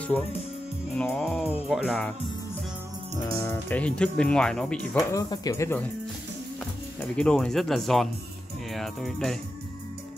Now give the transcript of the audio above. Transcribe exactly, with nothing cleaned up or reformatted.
Xuống nó gọi là uh, cái hình thức bên ngoài nó bị vỡ các kiểu hết rồi. Tại vì cái đồ này rất là giòn. Thì uh, tôi đây.